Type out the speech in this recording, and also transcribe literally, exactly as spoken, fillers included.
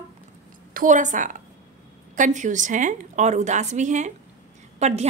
थोड़ा सा कंफ्यूज हैं और उदास भी हैं, पर ध्यान।